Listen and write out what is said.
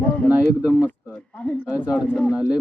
नाही, एकदम मस्त आहे. काहीच अडचण नाही लय.